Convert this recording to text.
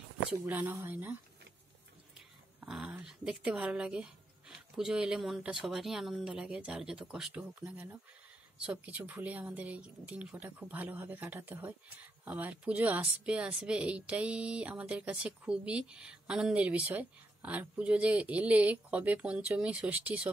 কিছু গুড়ানো হয় না। আর দেখতে ভালো লাগে। পুজো এলে মনটা সবারই আনন্দ লাগে, যার যত কষ্ট হোক না কেন সব কিছু ভুলে আমাদের এই দিন কটা খুব ভালোভাবে কাটাতে হয়। আবার পুজো আসবে আসবে এইটাই আমাদের কাছে খুবই আনন্দের বিষয়। আর পুজো যে এলে কবে পঞ্চমী, ষষ্ঠী।